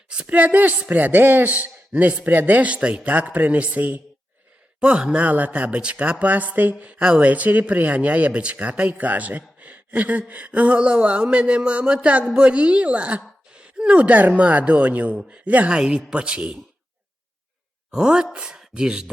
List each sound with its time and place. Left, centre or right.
0.3 s a man's voice: right
1.5 s a man's voice: right
7.0 s speech: right
17.9 s speech: centre